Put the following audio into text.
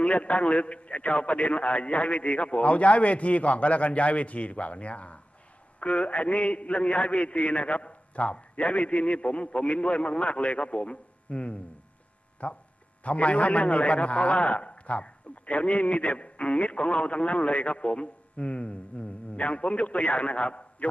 เลือกตั้งหรือจะเอาประเด็นย้ายเวทีครับผม เอาย้ายเวทีก่อนก็แล้วกันย้ายเวทีดีกว่าวันนี้ คืออันนี้เรื่องย้ายเวทีนะครับ ครับ ย้ายเวทีนี้ผมเห็นด้วยมากๆเลยครับผม อืมทำไมฮะมันมีปัญหา เพราะว่า ครับ แถวนี้มีแต่มิตรของเราทั้งนั้นเลยครับผม อืม อย่างผมยกตัวอย่างนะครับยก